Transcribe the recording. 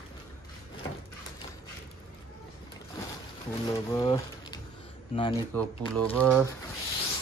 Pullover, नानीको pullover.